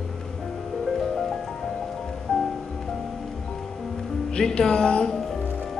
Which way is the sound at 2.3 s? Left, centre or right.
Left.